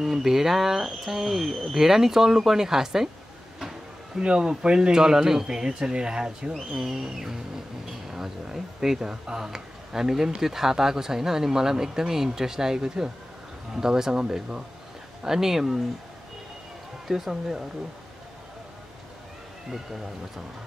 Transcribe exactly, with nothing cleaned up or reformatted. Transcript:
भेडा चाहिँ भेडा नि चल्नुपर्ने खास चाहिँ कुनै अब पहिल्यै चलनै। त्यो भेडे चलिरहेको थियो। ए ए, ए, हजुर है, त्यही त। अँ, हामीले पनि त्यो थाहा पाएको छैन, अनि मलाई पनि एकदमै इन्ट्रेस्ट लागेको थियो, तपाईँसँग भेट भयो। अनि उम्, त्यो सँगै अरू बुद्ध धर्मसँग।